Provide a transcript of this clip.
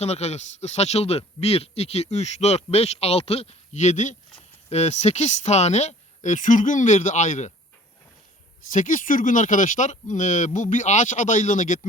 Arkadaşlar saçıldı. 1, 2, 3, 4, 5, 6, 7, 8 tane sürgün verdi ayrı. 8 sürgün arkadaşlar, bu bir ağaç adaylığına gitmek.